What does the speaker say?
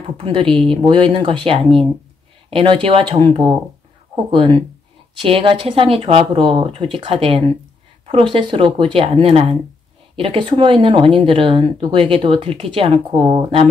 부품들이 모여있는 것이 아닌 에너지와 정보 혹은 지혜가 최상의 조합으로 조직화된 프로세스로 보지 않는 한 이렇게 숨어있는 원인들은 누구에게도 들키지 않고 남아.